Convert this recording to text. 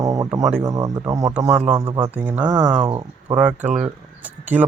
மொட்டை மாடிக்கு வந்துட்டோம். மொட்டை மாடியில் வந்து பார்த்திங்கன்னா புறாக்கள் கீழே.